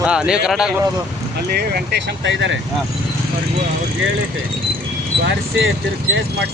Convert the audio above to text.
ಹಾಂ, ನೀವು ಕರೆಕ್ಟಾಗಿ. ಅಲ್ಲಿ ವೆಂಕಟೇಶ್ ಅಂತ ಇದ್ದಾರೆ. ಅವ್ರಿಗೆ ಹೇಳಿದ್ದೆ, ಬಾರಿಸಿ ತಿರ್ಗಿ ಕೇಸ್ ಮಾಡಿಸಿ.